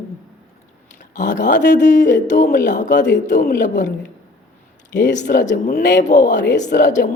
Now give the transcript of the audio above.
ஆகாதது எதுவும் இல்லை, ஆகாது எதுவும் இல்லை. பாருங்கள், ஏசுராஜா முன்னே போவார், ஏசுராஜா.